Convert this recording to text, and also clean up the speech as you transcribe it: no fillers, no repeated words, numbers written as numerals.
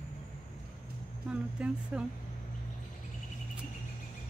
Manutenção.